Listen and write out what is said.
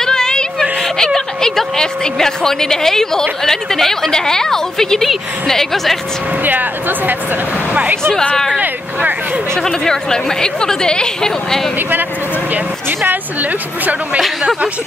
Leven. Ik dacht echt, ik ben gewoon in de hemel. Nee, niet in de hemel, in de hel. Hoe vind je die? Nee, ik was echt... Ja, het was heftig. Maar ik vond het superleuk. Maar ze vonden het heel erg leuk. Maar ik vond het heel eng. Ik ben echt trots op je. Jula is de leukste persoon om mee in de attractie.